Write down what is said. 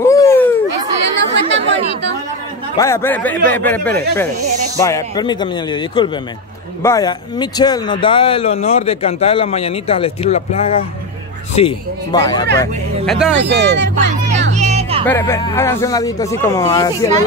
El suyo no fue tan bonito. Vaya, espere, espere, espere, espere, espere. Vaya, permítame, Lidia, discúlpeme. Vaya, Michelle nos da el honor de cantar las mañanitas al estilo La Plaga. Sí, vaya, pues. Entonces, espere, espere, háganse un ladito así como así.